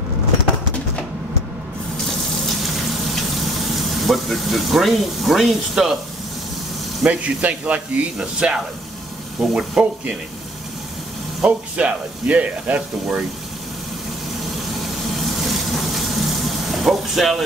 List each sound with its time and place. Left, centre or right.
2.6 s frying: centre
7.1 s speech: right
11.4 s speech: right
14.8 s a sound: centre
16.7 s speech: centre